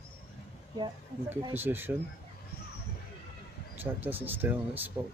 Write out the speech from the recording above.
Yeah. In good position. Jack doesn't stay on its spot.